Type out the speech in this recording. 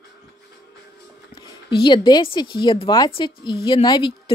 Є 10, є 20 і є навіть